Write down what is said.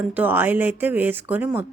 Oil అయితే వేసుకొని మొత్తం.